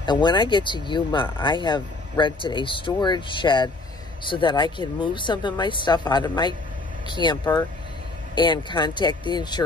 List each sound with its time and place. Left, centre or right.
0.0 s speech: centre